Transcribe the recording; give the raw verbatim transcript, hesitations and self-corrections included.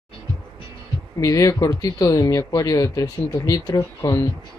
Video cortito de mi acuario de trescientos litros con